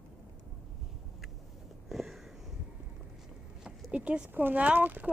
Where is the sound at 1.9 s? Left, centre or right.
Centre.